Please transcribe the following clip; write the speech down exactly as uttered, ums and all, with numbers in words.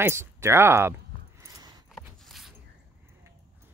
Nice job.